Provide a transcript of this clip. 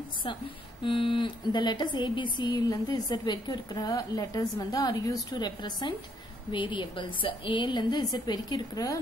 இந்த letters ஏபிசிலேருந்து Z வரைக்கும் இருக்கிற லெட்டர்ஸ் வந்து are used to represent variables. ஏலேருந்து Z வரைக்கும் இருக்கிற.